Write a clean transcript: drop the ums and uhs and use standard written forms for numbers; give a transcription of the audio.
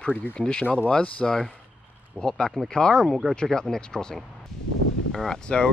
Pretty good condition otherwise, so we'll hop back in the car and we'll go check out the next crossing. All right, so